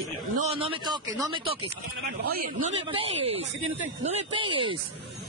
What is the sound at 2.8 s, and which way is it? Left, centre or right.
Speech, centre.